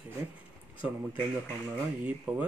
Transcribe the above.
So நமக்கு தெரிஞ்ச formula தான் இ பவர்.